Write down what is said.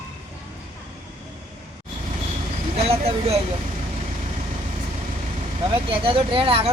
Diesel લાગતા video આવી ગયો. તમે કહેતા તો ટ્રેન આગળ.